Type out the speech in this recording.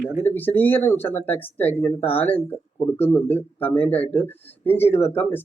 അതിന്റെ വിശദീകരണം ഇൻഷാ ടെക്സ്റ്റ് ആയിട്ട് ഞാൻ താഴെ കൊടുക്കുന്നുണ്ട്, കമന്റ് ആയിട്ട് പിൻ ചെയ്ത് വെക്കാം.